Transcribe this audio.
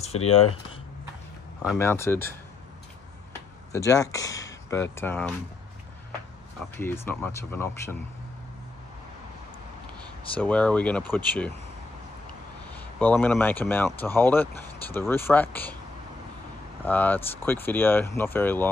Video, I mounted the jack, but up here is not much of an option. So where are we going to put you? Well, I'm going to make a mount to hold it to the roof rack. It's a quick video, not very long.